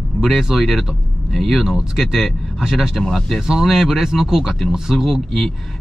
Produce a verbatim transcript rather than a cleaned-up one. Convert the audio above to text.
ブレースを入れるというのをつけて走らせてもらって、そのね、ブレースの効果っていうのもすごい。